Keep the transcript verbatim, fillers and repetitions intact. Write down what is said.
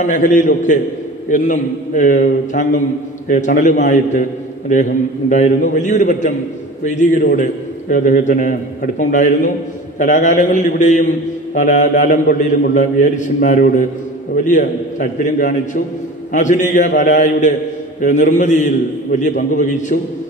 മേഖലയിലൊക്കെ എന്നും താങ്ങും തണലുമായിട്ട് അദ്ദേഹം ഉണ്ടായിരുന്നു. വലിയൊരു പറ്റം വൈദികരോട് അദ്ദേഹത്തിന് അടുപ്പമുണ്ടായിരുന്നു. കലാകാലങ്ങളിൽ ഇവിടെയും പല ലാലംപള്ളിയിലുമുള്ള വികാരിച്ചന്മാരോട് വലിയ താല്പര്യം കാണിച്ചു. ആധുനിക പാലായുടെ നിർമ്മിതിയിൽ വലിയ പങ്കുവഹിച്ചു.